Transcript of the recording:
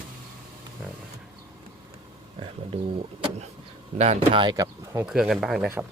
มาดู ด้านท้ายกับห้องเครื่องกันบ้างนะครับ